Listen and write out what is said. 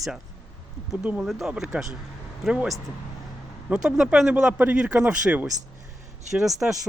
Подумали, добре, каже, привозьте. Ну, то б, напевне, була перевірка на вшивость. Через те, що